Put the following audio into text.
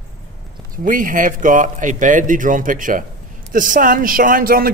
We have got a badly drawn picture. The sun shines on the